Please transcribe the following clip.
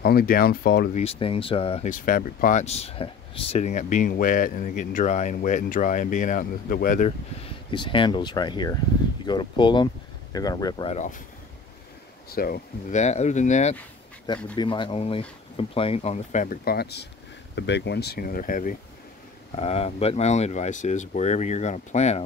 Only downfall to these things, these fabric pots, sitting at being wet and then getting dry and wet and dry and being out in the weather, these handles right here, you go to pull them, they're going to rip right off. So that, other than that, that would be my only complaint on the fabric pots. The big ones, you know, they're heavy. But my only advice is wherever you're going to plant